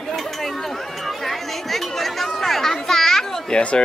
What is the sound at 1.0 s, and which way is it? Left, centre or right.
Chatter, centre.